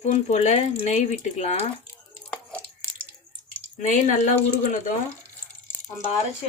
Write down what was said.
Spoon போல் நெய் விட்டுக்கலாம். நெய் நல்லா உருகுனதும் நம்ம அரைச்சி.